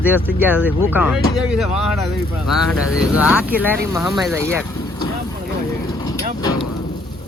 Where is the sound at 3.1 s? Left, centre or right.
Centre.